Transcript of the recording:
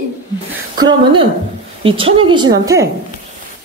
그러면은 이 처녀 귀신한테.